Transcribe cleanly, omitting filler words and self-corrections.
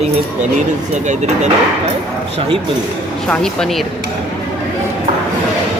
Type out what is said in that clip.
हे पनीरचं काहीतरी त्याने काय, शाही पनीर. शाही पनीर.